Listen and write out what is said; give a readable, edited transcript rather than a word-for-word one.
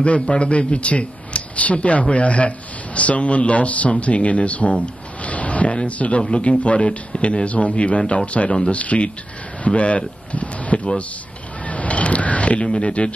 دے پردے پچھے چھپیا ہویا ہے۔ Someone lost something in his home, and instead of looking for it in his home, he went outside on the street where it was illuminated.